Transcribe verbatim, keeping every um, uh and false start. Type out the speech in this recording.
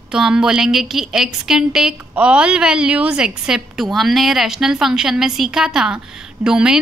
तो हम बोलेंगे कि x can take all values except two. हमने रैशनल फंक्शन में सीखा था, डोमेन।